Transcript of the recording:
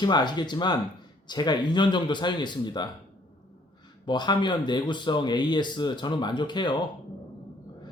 보시면 아시겠지만 제가 2년 정도 사용했습니다. 뭐 화면, 내구성, AS 저는 만족해요.